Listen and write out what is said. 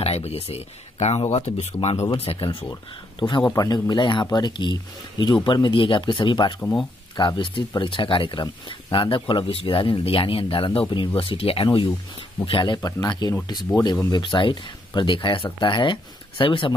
2:30 बजे से। कहाँ होगा? तो बिस्कोमान भवन सेकंड फ्लोर। तो फिर आपको पढ़ने को मिला यहाँ पर कि ये जो ऊपर में दिए गए आपके सभी पाठ्यक्रमों का विस्तृत परीक्षा कार्यक्रम नालंदा खुला विश्वविद्यालय यानी नालंदा open university NOU मुख्यालय पटना के नोटिस बोर्ड एवं वेबसाइट पर देखा जा सकता है। सभी।